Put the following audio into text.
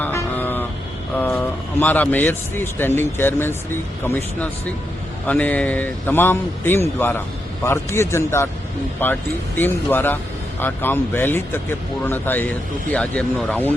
અમારા મેયરશ્રી, સ્ટેન્ડિંગ ચેરમેનશ્રી, કમિશનરશ્રી અને તમામ ટીમ દ્વારા, ભારતીય જનતા પાર્ટી ટીમ દ્વારા આ કામ વહેલી તકે પૂર્ણ થાય એ હેતુથી આજે એમનો રાઉન્ડ.